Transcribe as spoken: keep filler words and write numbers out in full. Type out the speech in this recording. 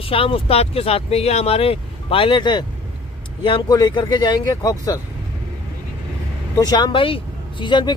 श्याम उस्ताद के साथ में, ये हमारे पायलट हैं, ये हमको लेकर के जाएंगे खौकसर। तो श्याम भाई, सीजन पे।